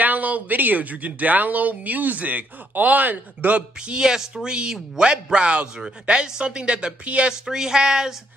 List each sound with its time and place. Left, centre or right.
0.0 s speech: right; by 8.1 s centre